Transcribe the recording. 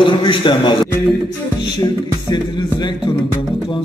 Bodrum 3 tane mağaza. Elit, şık, istediğiniz renk tonunda mutfağın.